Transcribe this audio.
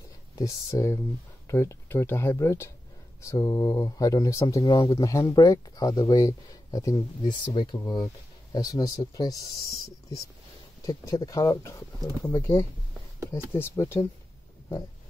This Toyota hybrid. So I don't have something wrong with my handbrake or the way I think this vehicle work. As soon as I press this, take the car out from the gear, press this button, right?